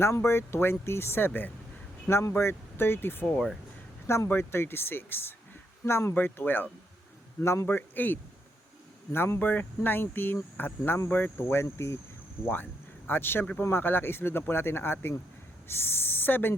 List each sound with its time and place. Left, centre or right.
0.0 s speech: left
2.0 s speech: left
6.1 s speech: left
7.4 s speech: left
7.8 s speech: left
13.1 s speech: left